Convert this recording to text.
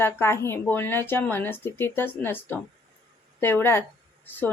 काही बोलण्याच्या मनस्थितीतच नसतो. तेवढ्यात.